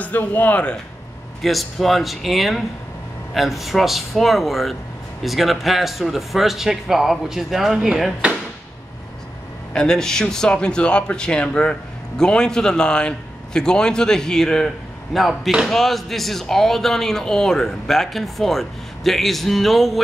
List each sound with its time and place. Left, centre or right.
0.0 s speech: left
1.4 s speech: centre
8.2 s speech: centre
9.8 s a man's voice: centre